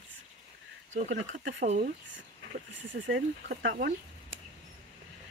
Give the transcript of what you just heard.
So we're going to cut the folds, put the scissors in, cut that one.